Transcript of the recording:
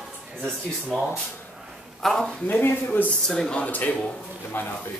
Is this too small? I don't, maybe if it was sitting on the table, it might not be.